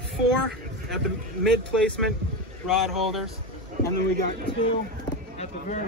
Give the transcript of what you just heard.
Four at the mid placement rod holders, and then we got two at the very